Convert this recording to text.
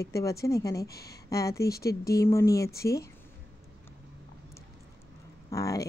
দেখতে পাচ্ছেন এখানে 30টি ডিমও নিয়েছি। আর